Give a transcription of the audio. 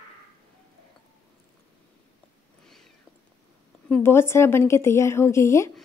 बहुत सारा बनके तैयार हो गई है।